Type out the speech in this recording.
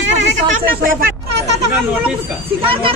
रहेगा तब ना। तो हम लोग शिकार।